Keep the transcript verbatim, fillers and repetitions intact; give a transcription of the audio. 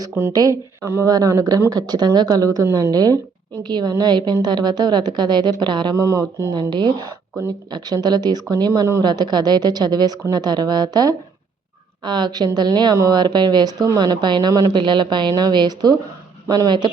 చేసుకుంటే అమ్మవారి అనుగ్రహం ఖచ్చితంగా కలుగుతుందండి. ఇంక ఇవన్నీ అయిపోయిన తర్వాత వ్రత కథ అయితే ప్రారంభం అవుతుందండి. కొన్ని అక్షంతలు తీసుకొని మనం వ్రత కథ అయితే చదివేసుకున్న తర్వాత ఆ అక్షంతల్ని అమ్మవారి పైన వేస్తూ, మన పైన మన పిల్లల పైన వేస్తూ మనమైతే.